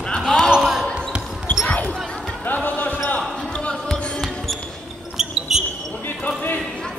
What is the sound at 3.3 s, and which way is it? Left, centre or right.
Basketball bounce, centre.